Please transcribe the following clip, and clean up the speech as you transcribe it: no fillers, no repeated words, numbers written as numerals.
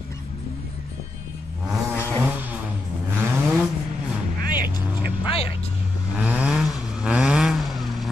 Pająk idzie, pająk.